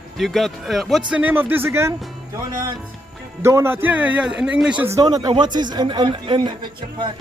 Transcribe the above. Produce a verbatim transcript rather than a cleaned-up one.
You got, uh, what's the name of this again? Donut. Donut. Yeah, yeah, yeah. In English it's donut. And what's is in in in Chapati.